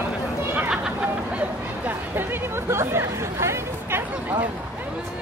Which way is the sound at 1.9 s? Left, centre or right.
Right.